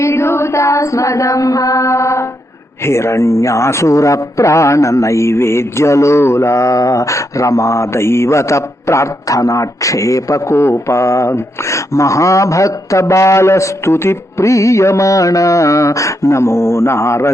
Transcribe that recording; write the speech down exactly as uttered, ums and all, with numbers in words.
దూతాస్మదం. హిరణ్యాసుర ప్రాణ నైవేద్యలోలా రమాదైవత ప్రార్థనాక్షేపకోప మహాభక్త బాలస్తుతి ప్రీయమాణ నమో నార.